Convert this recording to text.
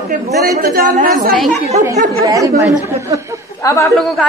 तेरे इंतजार में। Thank you, thank you very much. अब आप लोगों का।